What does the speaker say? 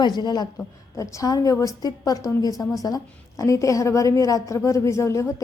भाजीला लागतो. तर छान व्यवस्थित परतवून घ्यायचा मसाला. आणि ते हरभरे मी रात्रभर भिजवले होते.